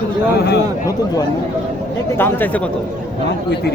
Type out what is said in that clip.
নতুন জোয়ান। দাম চাইছে কত?